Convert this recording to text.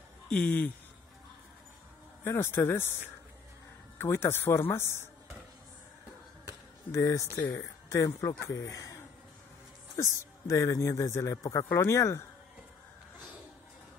Y vean ustedes qué bonitas formas de este templo que pues debe venir desde la época colonial.